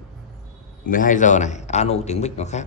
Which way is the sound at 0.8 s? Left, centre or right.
Left.